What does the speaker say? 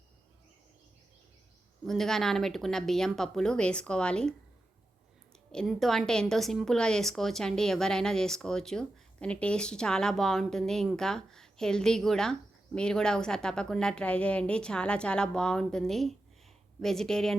ముందుగా నానబెట్టుకున్న బియ్యం పప్పులు వేసుకోవాలి. ఎంతో అంటే ఎంతో సింపుల్గా చేసుకోవచ్చు అండి, ఎవరైనా చేసుకోవచ్చు. కానీ టేస్ట్ చాలా బాగుంటుంది, ఇంకా హెల్తీ కూడా. మీరు కూడా ఒకసారి తప్పకుండా ట్రై చేయండి, చాలా చాలా బాగుంటుంది. వెజిటేరియన్.